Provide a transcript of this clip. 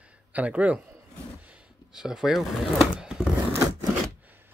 and a grill. So if we open it up,